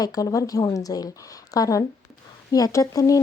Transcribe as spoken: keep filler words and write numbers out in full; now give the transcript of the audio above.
सायकलवर घेऊन जाईल, कारण याच्यात त्यांनी.